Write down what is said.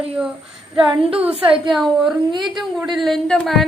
അറിയോ, 2 ദിവസമായിട്ട് ഞാൻ ഉറങ്ങിയിട്ടും കൂടിയില്ല. എന്റെ.